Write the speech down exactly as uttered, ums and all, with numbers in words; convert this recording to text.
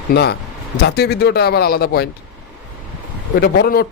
না, জাতীয় বিদ্রোহটা আবার আলাদা পয়েন্ট, ওইটা বড় নোট।